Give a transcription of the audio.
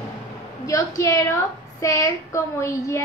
Yo quiero ser como Iggy.